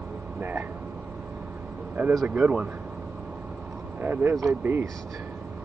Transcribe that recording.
Nah. That is a good one. That is a beast.